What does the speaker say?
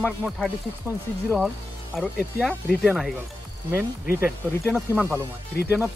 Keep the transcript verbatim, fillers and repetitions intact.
Mark মোৰ thirty six point six zero হ'ল আৰু এতিয়া ৰিটেন আহি গ'ল, মেইন ৰিটেন। তো ৰিটেনত কিমান পালোঁ মই? ৰিটেনত।